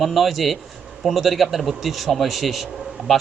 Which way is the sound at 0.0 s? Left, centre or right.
Centre.